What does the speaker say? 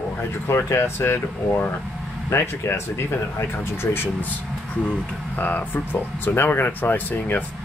or hydrochloric acid or nitric acid, even at high concentrations, proved fruitful. So now we're going to try seeing if